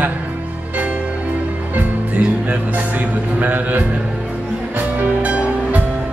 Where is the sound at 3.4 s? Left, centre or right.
Right.